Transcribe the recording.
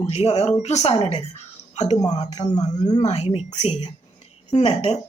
ഉള്ളിയോ വേറെ ഒരു സാധനം ഇടരുത്. അത് മാത്രം നന്നായി മിക്സ് ചെയ്യുക. എന്നിട്ട്.